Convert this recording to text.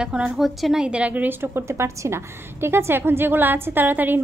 এখন আর হচ্ছে না, ঈদের আগে রেস্টক করতে পারছি না, ঠিক আছে? এখন যেগুলো আছে তাড়াতাড়ি।